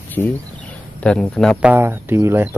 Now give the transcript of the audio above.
Dan kenapa di wilayah